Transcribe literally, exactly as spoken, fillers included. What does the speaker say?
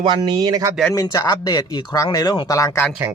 วันนี้นะครับเดี๋ยวแอดมินจะอัปเดตอีกครั้งในเรื่องของตารางการแข่ง